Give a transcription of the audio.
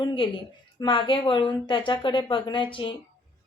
गेली. मागे वळून त्याच्याकडे बघण्याची.